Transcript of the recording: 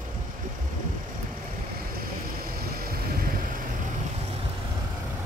(no speech)